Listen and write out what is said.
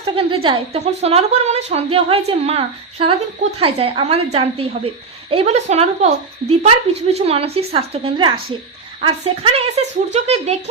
কেন্দ্রে যায় তখন সোনারূপার মনে সন্দেহ হয় যে মা সারাদিন কোথায় যায়, আমাদের জানতেই হবে। এই বলে সোনারূপাও দীপার পিছু পিছু মানসিক স্বাস্থ্যকেন্দ্রে আসে। আর সেখানে এসে সূর্যকে দেখে।